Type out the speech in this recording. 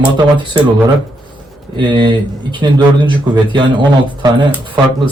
Matematiksel olarak 2'nin 4. kuvveti, yani 16 tane farklı.